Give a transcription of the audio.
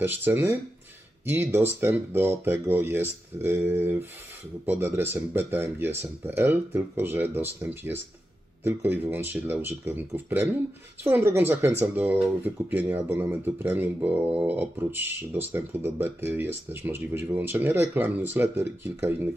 Też ceny i dostęp do tego jest pod adresem beta.mgsm.pl, tylko że dostęp jest tylko i wyłącznie dla użytkowników premium. Swoją drogą zachęcam do wykupienia abonamentu premium, bo oprócz dostępu do bety jest też możliwość wyłączenia reklam, newsletter i kilka innych.